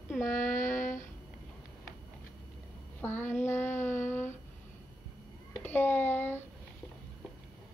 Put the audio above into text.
Ma, Fana, Da.